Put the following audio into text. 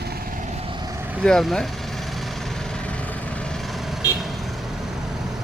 ചേർന്ന്.